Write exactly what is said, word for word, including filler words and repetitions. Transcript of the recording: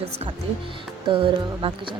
खाते. तर बाकीच्या.